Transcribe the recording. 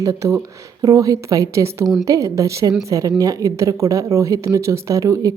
Rohit fight చేస్తూ ఉంటే దర్శన్, శరణ్య ఇద్దరు కూడా రోహిత్ను చూస్తారు.